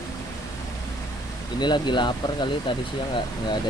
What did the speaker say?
Ini lagi lapar kali, tadi siang nggak ada.